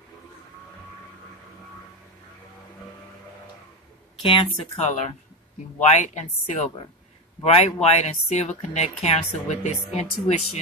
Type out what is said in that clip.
Cancer color, white and silver. Bright white and silver connect Cancer with its intuition.